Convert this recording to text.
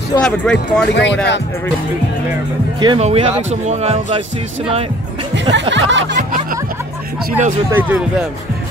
Still have a great party going out. Kim, are we having some Long Island iced teas tonight? She knows what they do to them.